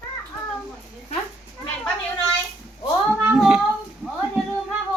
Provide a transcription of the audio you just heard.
ฮะ แบ่งป้ามิวหน่อย โอ้ผ้าห่มโอ้อย่าลืมผ้าห่ม